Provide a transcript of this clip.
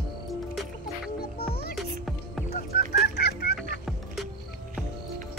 Birds.